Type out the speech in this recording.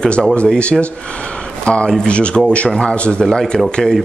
Because that was the easiest. You could just go show them houses, they like it, okay, you